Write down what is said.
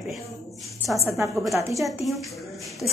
पे साथ साथ मैं आपको बताती जाती हूँ। तो।